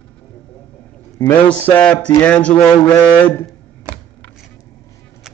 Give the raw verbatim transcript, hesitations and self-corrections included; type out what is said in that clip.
Millsap, D'Angelo red.